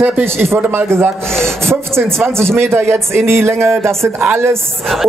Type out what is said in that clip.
Teppich, ich würde mal gesagt, 15, 20 Meter jetzt in die Länge. Das sind alles.